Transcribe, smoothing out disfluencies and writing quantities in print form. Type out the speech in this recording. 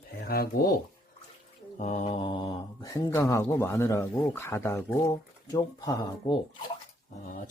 배하고 생강하고 마늘하고 갓하고 쪽파하고.